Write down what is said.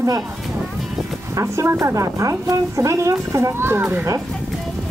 め、足元が大変滑りやすくなっております。